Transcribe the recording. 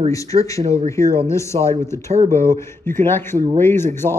Restriction over here on this side with the turbo, you can actually raise exhaust.